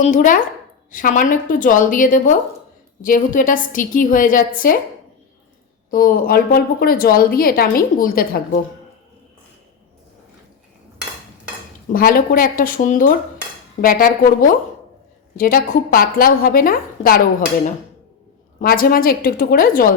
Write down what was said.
বন্ধুরা, সামান্য একটু জল দিয়ে দেব, যেহেতু এটা স্টিকি হয়ে যাচ্ছে, তো অল্প অল্প করে জল দিয়ে এটা আমি গুলতে থাকবো। ভালো করে একটা সুন্দর ব্যাটার করব, যেটা খুব পাতলাও হবে না, গাঢ়ও হবে না। মাঝে মাঝে একটু একটু করে জল।